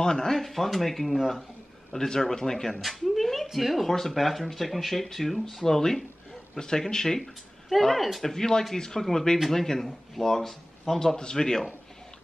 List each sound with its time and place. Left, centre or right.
0.0 s speech: centre
1.9 s speech: centre
2.7 s a sound: centre
3.5 s speech: centre
7.8 s speech: centre
11.0 s speech: centre